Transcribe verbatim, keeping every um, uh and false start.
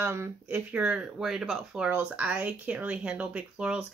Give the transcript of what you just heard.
Um, if you're worried about florals, I can't really handle big florals.